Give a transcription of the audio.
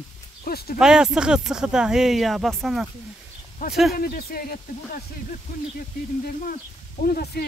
Koştu. Baya sıkı sıkı da hey ya baksana. Fasulyemi de seyretti. Bu da şey 40 günlük ettiydim derman. Onu da seyretti.